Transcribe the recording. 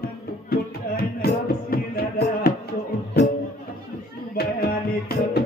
Dukun dai nafsi na dapot susu bayani.